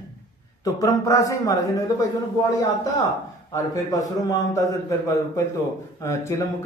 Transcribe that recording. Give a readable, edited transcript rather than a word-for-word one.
तो परंपरा से ही महाराज ने तो भाई जो ग्वाली आता और फिर पास शुरू में आता, फिर पहले तो चिलम।